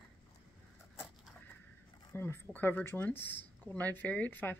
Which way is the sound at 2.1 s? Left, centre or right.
Centre.